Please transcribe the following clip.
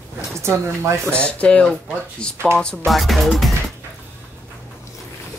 It's under my fat still butt cheek. Sponsored by Coke.